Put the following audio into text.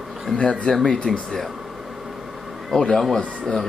And had their meetings there. Oh, that was